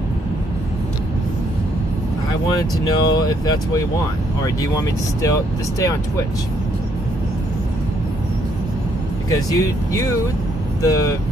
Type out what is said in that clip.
I wanted to know if that's what you want, or do you want me to still to stay on Twitch? Because you, the